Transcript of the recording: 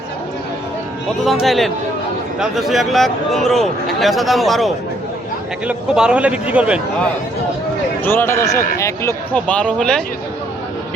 কত দাম চাইলেন? দাম চাচ্ছি 1,15,000, বেচা দাম 12। 1,12,000 হলে বিক্রি করবেন। জোড়াটা দর্শক 1,12,000 হলে।